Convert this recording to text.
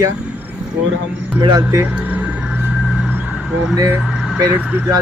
और हम में डालते, वो हमने पैलेट्स भी डाल।